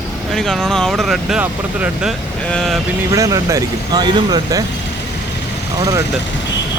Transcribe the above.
എനിക്ക് കാണണം. അവിടെ റെഡ്, അപ്പുറത്ത് റെഡ്, പിന്നെ ഇവിടെ റെഡ് ആയിരിക്കും. ആ, ഇതും റെഡ്, അവിടെ റെഡ്.